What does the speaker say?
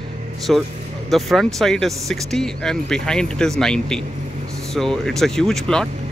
So the front side is 60 and behind it is 90. So it's a huge plot.